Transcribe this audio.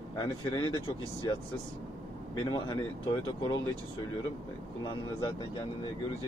Yani freni de çok hissiyatsız. Benim hani Toyota Corolla için söylüyorum. Kullandığında zaten kendini görecek.